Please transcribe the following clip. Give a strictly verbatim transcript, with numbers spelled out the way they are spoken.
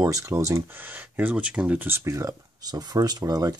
Doors closing. Here's what you can do to speed it up. So first, what I like